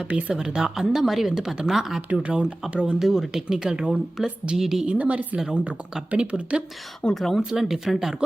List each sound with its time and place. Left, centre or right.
0.1 s speech: right
0.3 s speech: centre
4.5 s speech: centre
4.9 s speech: right
7.1 s speech: centre
7.5 s speech: centre